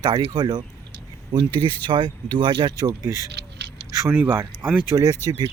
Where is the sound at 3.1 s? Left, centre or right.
Right.